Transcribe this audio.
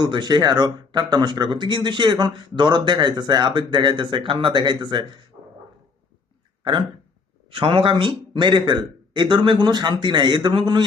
বলতো, সে আরো ঠাট্টা মস্করা করতো। কিন্তু সে এখন দরদ দেখাইতেছে, আবেগ দেখাইতেছে, কান্না দেখাইতেছে। কারণ সমকামী মেরে ফেল, এই ধর্মে কোনো শান্তি নাই, এই ধর্মে কোনো।